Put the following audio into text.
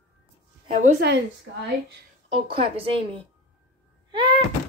Hey, what's that in the sky? Oh crap, it's Amy.